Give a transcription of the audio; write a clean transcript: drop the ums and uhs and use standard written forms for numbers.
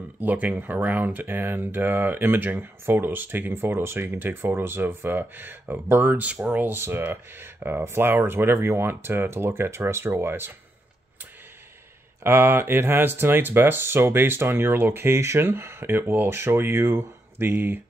looking around and imaging photos, taking photos. So you can take photos of birds, squirrels, flowers, whatever you want to look at terrestrial-wise. It has tonight's best, so based on your location, it will show you the